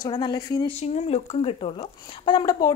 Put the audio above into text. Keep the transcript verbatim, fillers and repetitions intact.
കുറച്ചുകൂടെ നല്ല ഫിനിഷിങ്ങും ലുക്കും കിട്ടുള്ളൂ. അപ്പോൾ നമ്മുടെ.